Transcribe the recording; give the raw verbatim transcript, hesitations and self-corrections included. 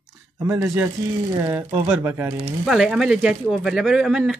ئەمە لە جیاتی over بەکارێنی؟ بەڵێ، ئەمە لە جیاتی over، لەبەرەوەی ئەمە.